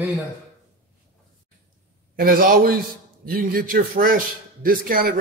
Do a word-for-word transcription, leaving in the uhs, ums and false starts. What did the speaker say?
And as always, you can get your fresh discounted